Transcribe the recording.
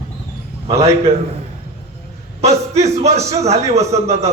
मलाही कळलं. 35 वर्ष झाली वसंतदादा.